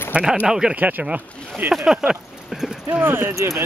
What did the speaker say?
Now we're gonna catch him, huh? Yeah.